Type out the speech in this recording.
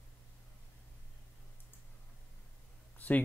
So you